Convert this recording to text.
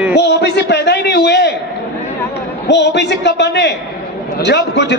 वो ओबीसी पैदा ही नहीं हुए। वो ओबीसी कब बने? जब गुजरात।